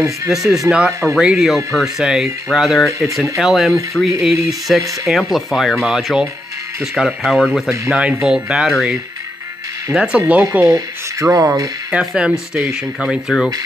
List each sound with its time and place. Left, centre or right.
0.3 s speech: centre
7.9 s speech: centre
10.6 s speech: right
12.0 s speech: centre